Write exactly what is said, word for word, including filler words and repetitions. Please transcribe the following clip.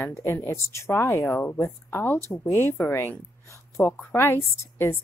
In its trial without wavering, for Christ is.